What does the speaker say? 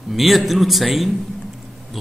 192.